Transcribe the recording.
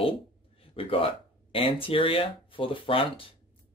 We've got anterior for the front,